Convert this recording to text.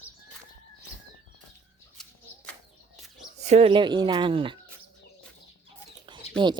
ซื้อแล้วอีนางน่ะ นี่